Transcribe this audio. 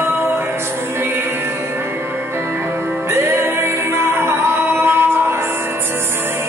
For me, bury my heart to sleep.